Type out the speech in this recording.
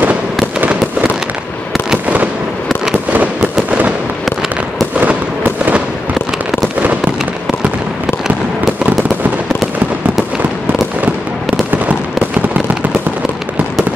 (no speech)